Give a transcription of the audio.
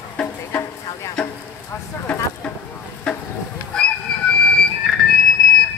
等一下很漂亮。